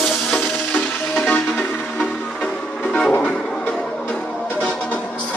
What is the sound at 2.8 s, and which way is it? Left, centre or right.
Music, centre.